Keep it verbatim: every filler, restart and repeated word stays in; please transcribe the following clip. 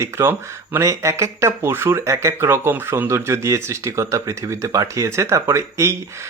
ব্যতিক্রম, মানে এক একটা পশুর এক এক রকম সৌন্দর্য দিয়ে সৃষ্টিকর্তা পৃথিবীতে পাঠিয়েছে। তারপরে এই।